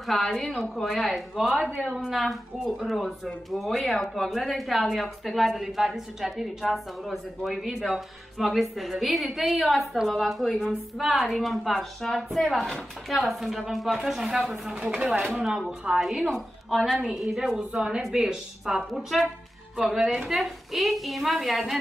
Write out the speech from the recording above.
Haljinu koja je dvodelna u rozoj boji, evo pogledajte, ali ako ste gledali 24 časa u roze boji video, mogli ste da vidite. I ostalo ovako imam stvari, imam par šorceva. Htjela sam da vam pokažem kako sam kupila jednu novu haljinu, ona mi ide uz one bež papuče, pogledajte. I imam jedne